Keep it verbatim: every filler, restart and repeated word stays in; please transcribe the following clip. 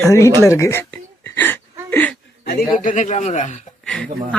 அது வீட்டில் இருக்கு.